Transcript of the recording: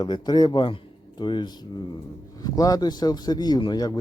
Але треба, то есть, вкладуйся все рівно, як би.